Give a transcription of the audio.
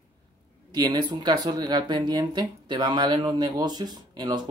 ¿Tienes un caso legal pendiente? ¿Te va mal en los negocios? ¿En los